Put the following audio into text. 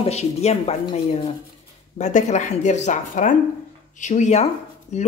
باش يديام. بعد ما بعدك راح ندير زعفران شوية.